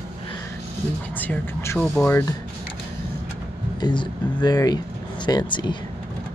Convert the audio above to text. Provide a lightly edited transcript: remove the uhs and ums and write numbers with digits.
You can see our control board is very fancy.